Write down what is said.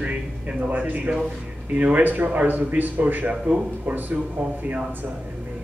In the Latino y nuestro arzobispo Chaput por su confianza en mí.